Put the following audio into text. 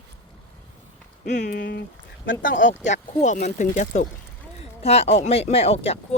มันต้องออกจากขั้วมันถึงจะสุก ถ้าออกไม่ออกจากขั้ว